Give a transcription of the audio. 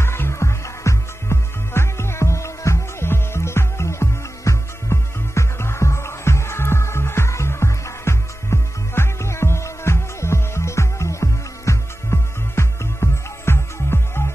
(no speech)